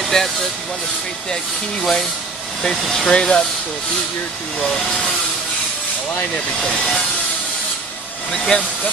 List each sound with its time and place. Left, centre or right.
0.0 s vehicle: centre
1.3 s speech: centre
3.0 s speech: centre
4.6 s speech: centre
8.3 s speech: centre